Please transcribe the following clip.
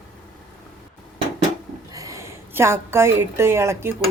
ചക്ക ഇട്ട് ഇളക്കി.